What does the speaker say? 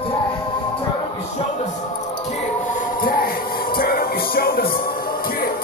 That dirt on your shoulders. Get that dirt on your shoulders. Get.